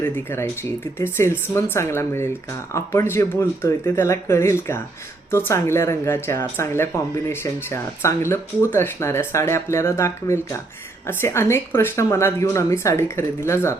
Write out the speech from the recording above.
खरेदी करायची, तिथे सेल्समन चांगला मिळेल का, आपण जे बोलतोय ते त्याला कळेल का, तो चांगल्या रंगाच्या, चांगल्या कॉम्बिनेशनच्या, चांगलं पोत असणाऱ्या साड्या आपल्याला दाखवेल का, असे अनेक प्रश्न मनात घेऊन आम्ही साडी खरेदीला जातो.